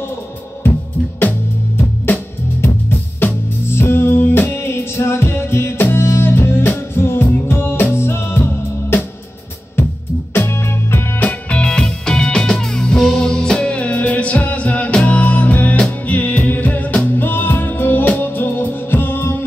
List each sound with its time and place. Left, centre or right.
2.6 s music: left
10.3 s music: left
11.1 s music: left